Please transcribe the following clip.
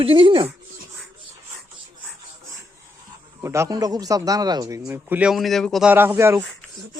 জিনিস না, ও ঢাকুনটা খুব সাবধানে রাখবে, খুলে অমনি যাবে কোথাও রাখবে আর।